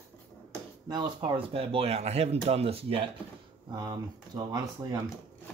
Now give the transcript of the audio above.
Now let's power this bad boy on. I haven't done this yet, so honestly, I'm